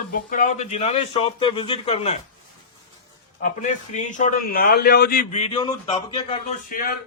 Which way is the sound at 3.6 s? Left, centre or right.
Centre.